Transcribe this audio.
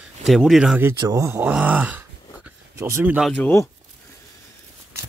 대무리를 하겠죠. 와, 좋습니다. 아주.